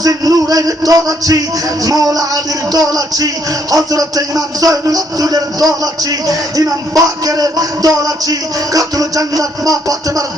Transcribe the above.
নূরের দল আছি, মাওলা আলীর দল আছি, হযরত ইমাম জয়নুল আবেদিনের দল আছি, ইমাম বাকেরের দল আছি, খাতুন জান্নাত মা ফাতেমার।